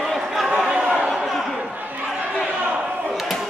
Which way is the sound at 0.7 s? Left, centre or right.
Centre.